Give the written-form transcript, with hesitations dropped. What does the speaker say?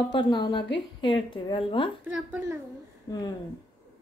Proper ನೌನಾಗಿ ಹೇಳ್ತೀವಿ ಅಲ್ವಾ? Proper noun. ಹ್ಞೂ.